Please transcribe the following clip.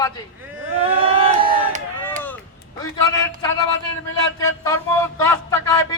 দুইজনের চাঁদাবাজির মিলে যে তরমুজ 10 টাকায়।